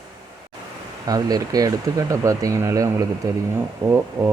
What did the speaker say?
அதில் இருக்க எடுத்துக்காட்டை பார்த்தீங்கனாலே உங்களுக்கு தெரியும். ஓ.